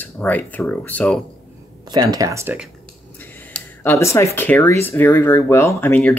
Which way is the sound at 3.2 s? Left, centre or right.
Centre.